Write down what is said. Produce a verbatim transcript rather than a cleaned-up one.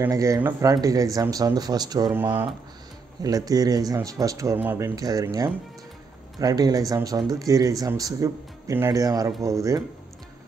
என்ன கேட்குறீங்கன்னா, practical exams வந்து first வருமா இல்லை theory exams first வருமா அப்படின்னு கேட்குறீங்க. ப்ராக்டிக்கல் எக்ஸாம்ஸ் வந்து தியரி எக்ஸாம்ஸுக்கு பின்னாடி தான் வரப்போகுது.